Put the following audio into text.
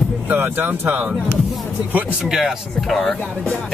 Downtown, putting some gas in the car.